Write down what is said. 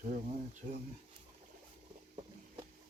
조용해, 조용해.